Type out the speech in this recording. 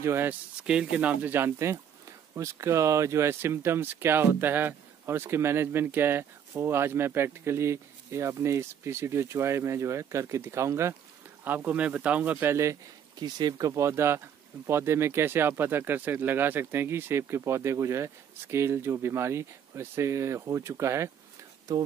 जो है स्केल के नाम से जानते हैं, उसका जो है सिम्टम्स क्या होता है और उसके मैनेजमेंट क्या है, वो आज मैं प्रैक्टिकली अपने इस PCDO चुआई में जो है करके दिखाऊंगा। आपको मैं बताऊंगा पहले कि सेब का पौधे में कैसे आप पता लगा सकते हैं कि सेब के पौधे को जो है स्केल जो बीमारी से हो चुका है। तो।